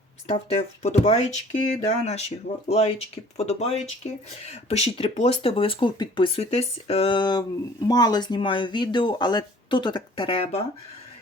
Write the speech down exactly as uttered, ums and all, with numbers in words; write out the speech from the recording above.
Ставте вподобаєчки, да, наші лаєчки, вподобаєчки, пишіть репости, обов'язково підписуйтесь. Е, мало знімаю відео, але то-то так треба.